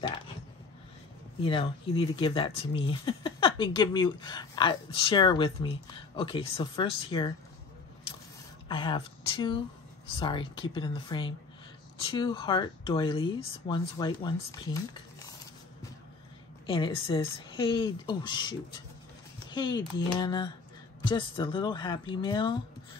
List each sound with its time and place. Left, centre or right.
1.4 s speech: centre
8.6 s speech: centre
16.6 s speech: centre